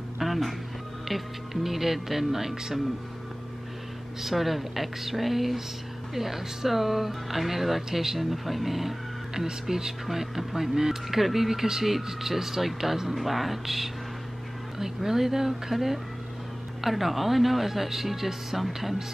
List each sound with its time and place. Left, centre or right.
0.2 s music: centre
1.0 s speech: centre
4.2 s speech: centre
9.3 s speech: centre
10.0 s speech: centre